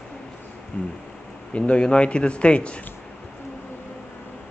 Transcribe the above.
In the United States.